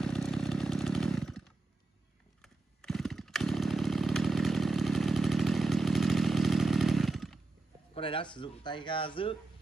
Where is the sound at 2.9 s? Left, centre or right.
Centre.